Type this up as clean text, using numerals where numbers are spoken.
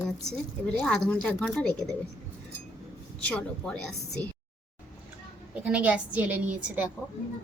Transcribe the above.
যাচ্ছে। এবারে আধ ঘন্টা 1 ঘন্টা রেখে দেবে। চলো পরে আসছি। এখানে গ্যাস জেলে নিয়েছে দেখো।